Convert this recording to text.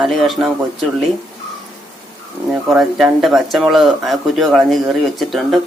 4 കഷ്ണം കൊച്ചുള്ളി, 2 പച്ചമുളക് കുരു കളഞ്ഞ് കീറി വെച്ചിട്ടുണ്ട്.